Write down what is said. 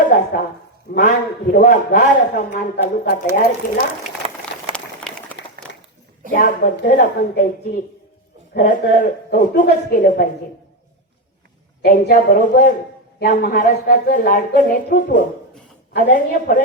असा मान, हिरवागार असा माण तालुका तयार केला. त्याबद्दल आपण त्यांची खर तर कौतुकच केलं पाहिजे. त्यांच्याबरोबर या महाराष्ट्राचं लाडकं नेतृत्व आदरणीय.